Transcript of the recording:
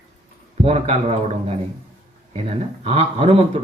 పూనకాలు రావడం కానీ ఏంటన్నా ఆ హనుమంతుడు.